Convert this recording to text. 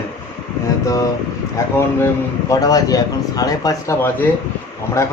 তো এখন কটা বাজে? এখন 5:30 বাজে। আমরা এখন।